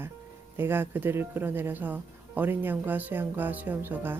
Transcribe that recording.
내가 그들을 끌어내려서 어린 양과 수양과 수염소가